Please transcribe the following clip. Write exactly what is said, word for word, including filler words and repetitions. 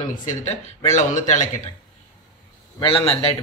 Mix ചെയ്തിട്ട് വെള്ളം ഒന്ന് തിളയ്ക്കട്ടെ. വെള്ളം നല്ലതായിട്ട്.